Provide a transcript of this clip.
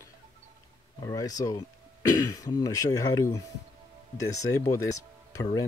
Alright, so I'm going to show you how to disable this